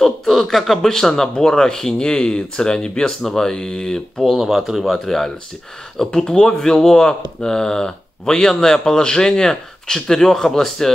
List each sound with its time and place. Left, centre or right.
0.0 s a man's voice: centre
4.2 s speech: centre
5.0 s speech: centre